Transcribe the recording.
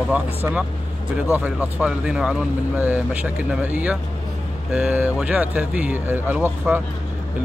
وضعاف السمع، بالإضافة للأطفال الذين يعانون من مشاكل نمائية. وجاءت هذه الوقفة.